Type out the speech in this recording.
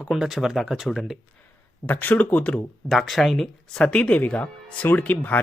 తప్పకుండా చివరిదాకా చూడండి. దక్షుడు కూతురు దాక్షాయిని సతీదేవిగా శివుడికి భార్య.